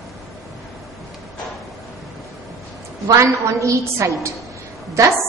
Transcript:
One on each side. Thus,